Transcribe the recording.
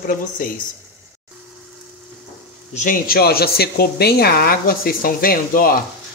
Pra vocês. Gente, ó, já secou bem a água, vocês estão vendo, ó?